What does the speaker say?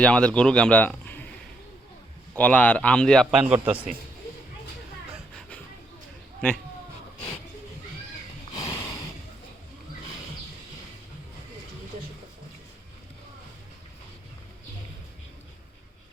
যে আমাদের গরুকে আমরা কলা আর আম দিয়ে আপ্যায়ন করতেছি। নে।